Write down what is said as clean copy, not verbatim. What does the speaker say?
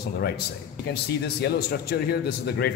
On the right side. You can see this yellow structure here. This is the greater